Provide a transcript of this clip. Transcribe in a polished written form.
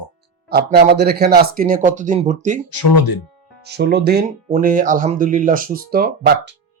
আপনি আমাদের এখানে আজকে নিয়ে কতদিন ভর্তি? 16 দিন। 16 দিন। উনি আলহামদুলিল্লাহ সুস্থ, বাট